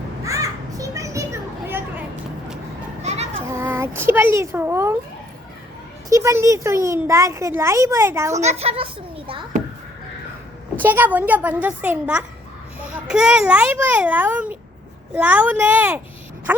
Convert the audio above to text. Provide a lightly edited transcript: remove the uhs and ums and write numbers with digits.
아, 키발리송 보여줘야지. 자, 키발리송. 키발리송입니다. 그 라이브에 나오는 제가 찾았습니다. 제가 먼저 만졌습니다. 그 라이브에 나오는.